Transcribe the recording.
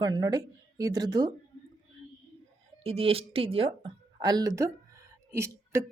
ನೋಡಿ, ಇದ್ರದ್ದು ಇದು ಎಷ್ಟಿದೆಯೋ ಅಲ್ಲದು ಇಷ್ಟು.